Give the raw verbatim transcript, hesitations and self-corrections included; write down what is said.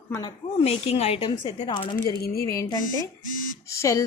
మనకు making items అయితే రావడం జరిగింది. ఇవి ఏంటంటే షెల్.